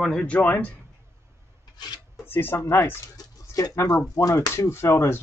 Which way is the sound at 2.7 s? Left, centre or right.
Left.